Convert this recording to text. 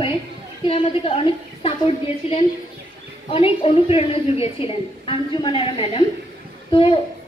তিনি আমাদেরকে অনেক সাপোর্ট দিয়েছিলেন, অনেক অনুপ্রেরণা জুগিয়েছিলেন, আঞ্জুমান আরা ম্যাডাম। তো।